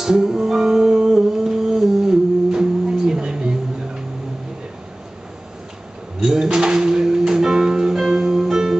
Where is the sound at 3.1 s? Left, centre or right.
Centre.